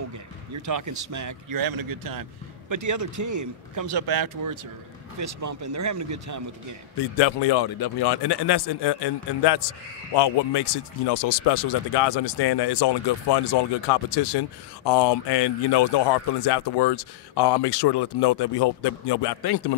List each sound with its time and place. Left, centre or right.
0.6 s speech: right
7.2 s a man's voice: left